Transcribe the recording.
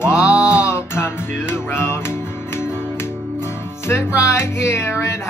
Welcome to Road. Sit right here and